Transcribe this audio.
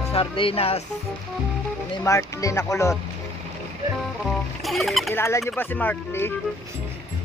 Sardinas ni Martley na kulot. Kilala niyo ba si Martley?